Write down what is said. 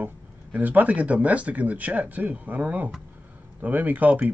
And it's about to get domestic in the chat, too. I don't know. Don't make me call people.